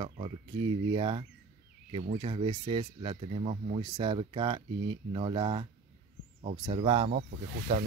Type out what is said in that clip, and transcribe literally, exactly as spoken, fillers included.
Orquídea que muchas veces la tenemos muy cerca y no la observamos porque justamente.